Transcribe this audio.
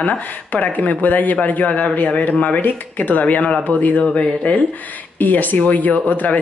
Para que me pueda llevar yo a Gabri a ver Maverick, que todavía no la ha podido ver él, y así voy yo otra vez.